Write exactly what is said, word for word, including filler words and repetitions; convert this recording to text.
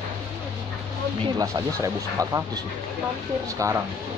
Mie gelas aja seribu empat ratus loh. Mampir. Sekarang.